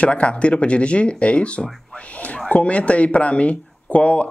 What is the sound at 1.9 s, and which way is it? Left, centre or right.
Whispering, left.